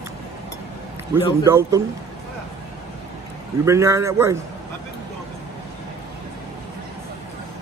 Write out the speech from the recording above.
We from Dothan. You been down that way? I've been to Dothan.